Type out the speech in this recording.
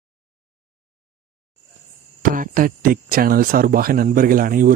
Tractor tech channel சார்பாக நண்பர்கள் அனைவருக்கும்.